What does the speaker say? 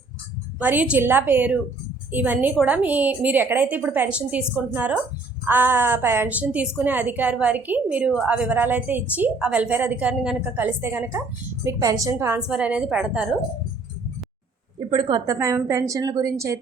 మరియు జిల్లా పేరు, ఇవన్నీ కూడా మీరు ఎక్కడైతే ఇప్పుడు పెన్షన్ తీసుకుంటున్నారో ఆ పెన్షన్ తీసుకునే అధికారి వారికి మీరు ఆ వివరాలు అయితే ఇచ్చి ఆ వెల్ఫేర్ అధికారిని కనుక కలిస్తే కనుక మీకు పెన్షన్ ట్రాన్స్ఫర్ అనేది పెడతారు. ఇప్పుడు కొత్త పెన్షన్ల గురించి అయితే.